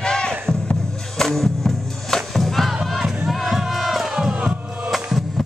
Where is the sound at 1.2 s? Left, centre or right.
Centre.